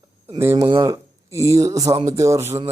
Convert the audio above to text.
നിയമങ്ങൾ ഈ സാമ്പത്തിക വർഷം.